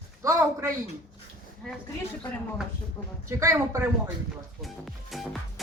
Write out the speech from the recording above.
Слава Україні! Скоріше перемога, щоб була. Чекаємо перемоги від вас, хлопці.